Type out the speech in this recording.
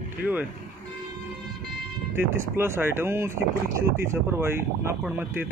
ठीक है भाई, 33 प्लस हाइट है वो उसकी, पूरी 34 है, पर भाई नापण में 33।